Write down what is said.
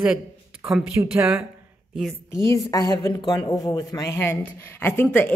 A computer. These I haven't gone over with my hand. I think the